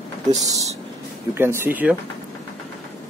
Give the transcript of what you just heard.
This you can see here.